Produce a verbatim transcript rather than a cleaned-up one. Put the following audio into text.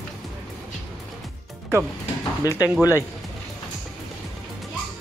Come, bili tayong gulay.